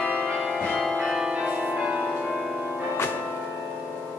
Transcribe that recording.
(no speech)